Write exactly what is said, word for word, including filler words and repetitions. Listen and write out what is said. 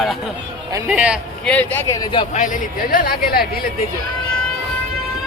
અને ખેલ જાગે ને જો ભાઈ લઈ લીધી, જો લાગેલા ઢીલ જ દેજો.